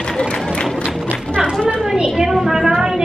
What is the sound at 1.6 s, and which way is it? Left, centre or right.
Speech, right.